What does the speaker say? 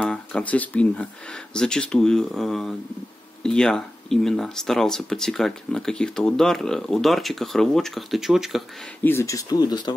Конце спиннинга. Зачастую я именно старался подсекать на каких-то ударчиках, рывочках, тычочках и зачастую доставал.